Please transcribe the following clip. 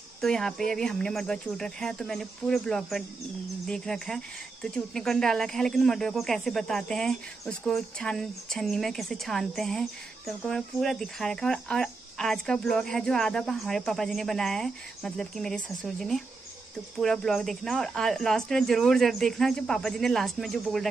तो यहाँ पे अभी हमने मडुआ चूट रखा है, तो मैंने पूरे ब्लॉग पर देख रखा है। तो चूटने को डाल रखा है, लेकिन मडुआ को कैसे बताते हैं, उसको छन्नी में कैसे छानते हैं, तो आपको मैंने पूरा दिखा रखा है। और आज का ब्लॉग है जो आधा हमारे पापा जी ने बनाया है, मतलब कि मेरे ससुर जी ने। तो पूरा ब्लॉग देखना और लास्ट में ज़रूर ज़रूर देखना जो पापा जी ने लास्ट में जो बोल रखा।